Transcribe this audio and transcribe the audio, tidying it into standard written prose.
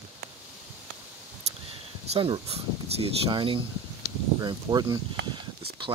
Sunroof. You can see it shining. Very important. This